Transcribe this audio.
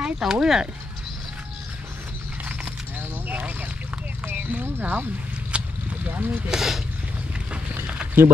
Mấy tuổi rồi? Bốn rổ. Như.